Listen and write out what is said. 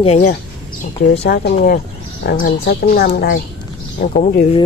Vậy nha, 1.600.000, màn hình 6.5 đây. Em cũng review.